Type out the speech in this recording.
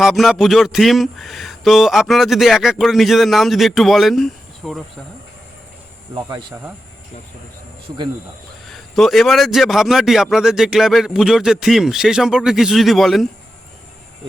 ভাবনা, পুজোর থিম। তো আপনারা যদি এক এক করে নিজেদের নাম যদি একটু বলেন। সৌরভ সাহা, লকাই সাহা, ক্লাব সদস্য। সুখেন্দু দাস। তো এবারের যে ভাবনাটি, আপনাদের যে ক্লাবের পুজোর যে থিম, সেই সম্পর্কে কিছু যদি বলেন।